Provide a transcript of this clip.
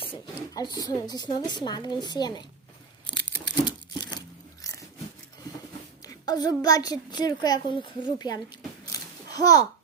Ale to jest nowy smak, więc jemy. O, zobaczcie tylko, jak on chrupie. Ho!